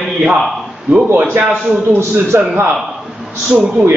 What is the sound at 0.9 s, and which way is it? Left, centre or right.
Speech, right.